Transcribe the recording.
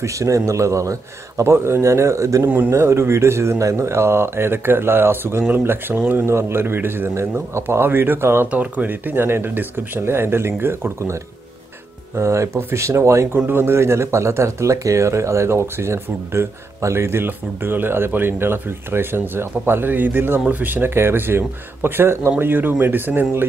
ഫിഷിന് എന്നുള്ളതാണ്. അപ്പോൾ ഞാൻ ഇതിന് മുന്നേ ഒരു വീഡിയോ ചെയ്തിട്ടുണ്ടായിരുന്നു, ഏതൊക്കെ അസുഖങ്ങളും ലക്ഷണങ്ങളും എന്ന് പറഞ്ഞുള്ള ഒരു വീഡിയോ ചെയ്തിട്ടുണ്ടായിരുന്നു. അപ്പോൾ ആ വീഡിയോ കാണാത്തവർക്ക് വേണ്ടിയിട്ട് ഞാൻ എൻ്റെ ഡിസ്ക്രിപ്ഷനിൽ അതിൻ്റെ ലിങ്ക് കൊടുക്കുന്നതായിരിക്കും. ഇപ്പോൾ ഫിഷിനെ വാങ്ങിക്കൊണ്ട് വന്നു കഴിഞ്ഞാൽ പലതരത്തിലുള്ള കെയർ, അതായത് ഓക്സിജൻ, ഫുഡ്, പല രീതിയിലുള്ള ഫുഡുകൾ, അതേപോലെ ഇൻറ്റേർണൽ ഫിൽട്രേഷൻസ്, അപ്പോൾ പല രീതിയിൽ നമ്മൾ ഫിഷിനെ കെയർ ചെയ്യും. പക്ഷേ നമ്മൾ ഈ ഒരു മെഡിസിൻ എന്നുള്ള